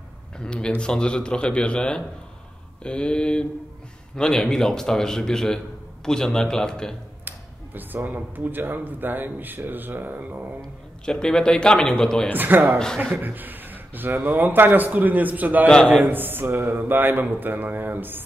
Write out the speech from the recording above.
Więc sądzę, że trochę bierze. No nie wiem, ile obstawiasz, że bierze Pudzian na klatkę? Wiesz co, no Pudzian wydaje mi się, że no. Cierpliwie to i kamień ugotuje. Tak. Że no on tanio skóry nie sprzedaje, więc dajmy mu te, no nie wiem,